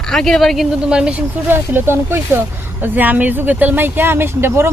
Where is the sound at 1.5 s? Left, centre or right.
Right.